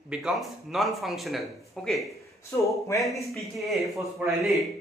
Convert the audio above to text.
becomes non-functional. Okay, so when this PKA phosphorylate